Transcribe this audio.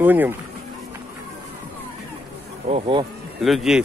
Ого, людей.